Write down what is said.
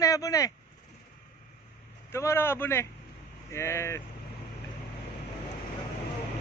Abune. Tomorrow, Abune. Yes.